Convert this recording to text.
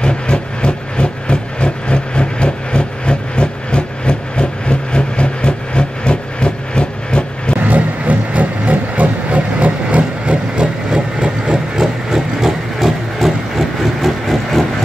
(no speech)